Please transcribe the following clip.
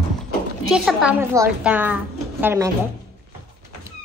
Και θα πάμε βόλτα. Περιμένετε.